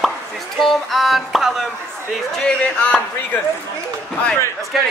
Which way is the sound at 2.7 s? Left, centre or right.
Left.